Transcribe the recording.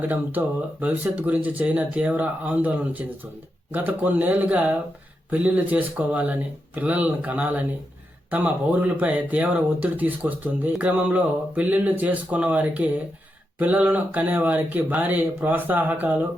తగ్గడంతో భవిష్యత్తు గురించి చైనా తీవ్ర ఆందోళన చెందుతుంది. గత కొన్నేళ్లుగా పెళ్లిళ్లు చేసుకోవాలని, పిల్లలను కనాలని తమ పౌరులపై తీవ్ర ఒత్తిడి తీసుకొస్తుంది. ఈ క్రమంలో పెళ్లిళ్లు చేసుకున్న వారికి, పిల్లలను కనేవారికి భారీ ప్రోత్సాహకాలు.